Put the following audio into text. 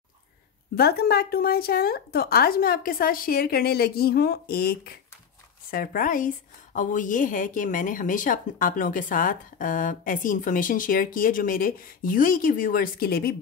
Welcome back to my channel. तो आज मैं आपके साथ शेयर करने लगी हूँ एक सरप्राइज़, और वो ये है कि मैंने हमेशा आप लोगों के साथ ऐसी इंफॉर्मेशन शेयर की है जो मेरे यूएई के व्यूवर्स के लिए भी।